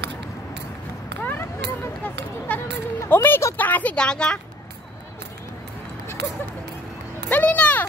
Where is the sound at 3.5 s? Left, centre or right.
Left.